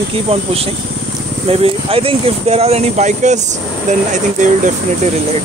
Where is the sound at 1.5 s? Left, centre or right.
Right.